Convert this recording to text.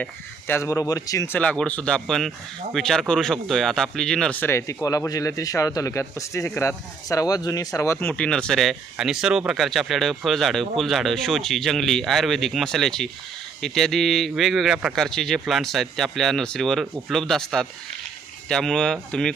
त्याचबरोबर चिंच लागवडसुद्धा आपण विचार करू शकतो आहे. आता आपली जी नर्सरी आहे ती कोल्हापूर जिल्ह्यातील शाळू तालुक्यात 35 एकरात सर्वात जुनी, सर्वात मोठी नर्सरी आहे आणि सर्व प्रकारचे आपल्याकडे फळझाडं, फुलझाडं, शोची, जंगली, आयुर्वेदिक, मसाल्याची इत्यादी वेगवेगळ्या प्रकारचे जे प्लांट्स आहेत ते आपल्या नर्सरीवर उपलब्ध असतात. त्यामुळं तुम्ही.